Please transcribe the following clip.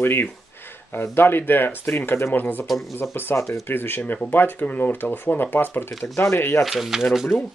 Далі йде сторінка, де можна записати прізвище, ім'я, по батькові, номер телефона, паспорт і так далі. Я це не роблю.